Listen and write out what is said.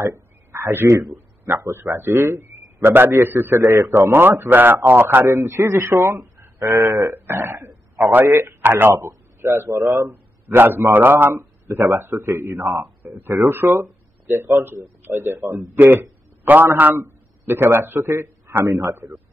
هژیر بود نخست وزیر و بعد یه سلسله اقدامات و آخرین چیزشون آقای علا بود. رزم‌آرا هم به توسط اینها ترور شد. دهقان شده. آقای دهقان. دهقان هم به توسط همینها ترور.